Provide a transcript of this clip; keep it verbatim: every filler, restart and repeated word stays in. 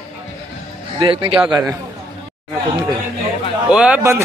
देखते हैं क्या कर रहे हैं। मैं खुद नहीं देखा। ओए बंद।